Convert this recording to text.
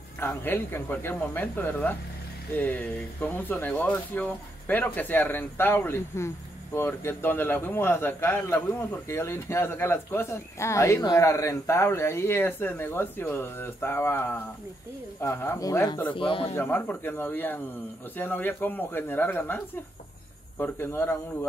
Angélica en cualquier momento, ¿verdad? Con un su negocio, pero que sea rentable. Porque donde la fuimos a sacar, la fuimos porque yo le vine a sacar las cosas, ahí no era rentable, ahí ese negocio estaba, ajá, muerto, le podemos llamar, porque no habían, o sea, no había cómo generar ganancias, porque no era un lugar.